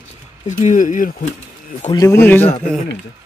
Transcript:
यसको यो खोल्ने पनि रहेछ। पनि हुन्छ।